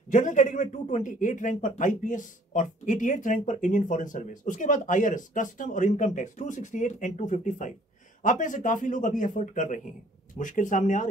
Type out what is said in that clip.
General category में 228 rank पर IPS और 88 रैंक पर Indian foreign service. उसके बाद आईआरएस, कस्टम और income tax 268 and 255। आप में से काफी लोग अभी एफर्ट कर रहे हैं, मुश्किल सामने आ रही।